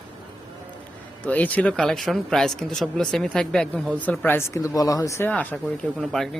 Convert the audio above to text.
তো এই ছিল কালেকশন। প্রাইস কিন্তু সবগুলো সেমই থাকবে, একদম হোলসেল প্রাইস কিন্তু বলা হয়েছে। আশা করি কেউ কোনো মার্কেটিং।